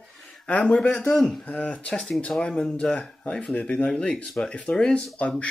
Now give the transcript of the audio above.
And we're about done. Testing time, and hopefully there'll be no leaks. But if there is, I will